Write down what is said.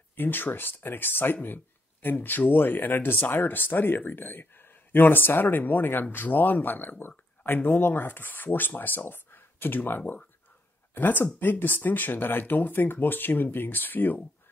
interest and excitement and joy and a desire to study every day. You know, on a Saturday morning, I'm drawn by my work. I no longer have to force myself to do my work. And that's a big distinction that I don't think most human beings feel.